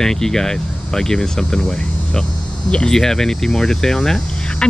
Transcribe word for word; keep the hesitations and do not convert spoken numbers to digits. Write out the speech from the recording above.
Thank you guys by giving something away. So, Yes. Do you have anything more to say on that? I'm